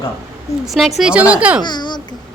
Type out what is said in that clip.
Snacks കഴിച്ചോ നോക്കാം.